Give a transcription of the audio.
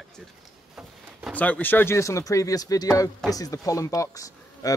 So we showed you this on the previous video. This is the pollen box.